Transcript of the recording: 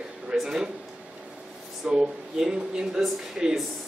reasoning. So in this case,